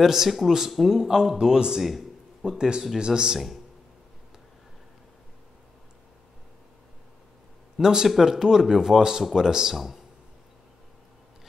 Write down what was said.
Versículos 1 ao 12, o texto diz assim: Não se perturbe o vosso coração.